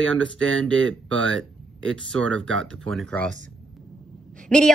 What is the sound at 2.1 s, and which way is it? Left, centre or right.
Speech, right.